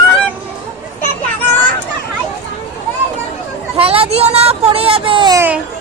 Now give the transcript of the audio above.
খেলা দিও না, পড়ে যাবে।